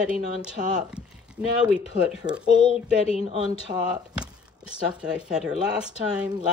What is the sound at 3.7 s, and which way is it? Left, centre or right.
Speech, right.